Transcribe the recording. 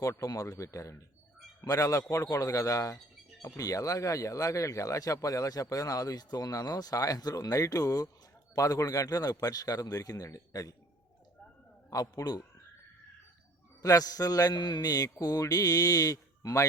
కొట్టడం మొదలుపెట్టారండి. మరి అలా కూడకూడదు కదా. అప్పుడు ఎలాగా వీళ్ళకి ఎలా చెప్పాలి అని ఆలోచిస్తూ ఉన్నాను. సాయంత్రం నైటు 11 గంటలకు నాకు పరిష్కారం దొరికిందండి. అది అప్పుడు ప్లస్లన్నీ కూడి.